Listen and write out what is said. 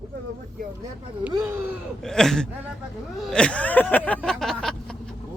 ไปเบิ่งมันเกี่ยวเล็ดไปก็ เล็ดไปก็